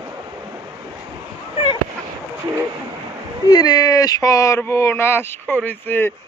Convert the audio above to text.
রে সর্বনাশ করেছে।